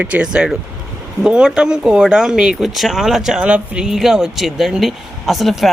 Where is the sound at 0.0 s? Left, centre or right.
Centre.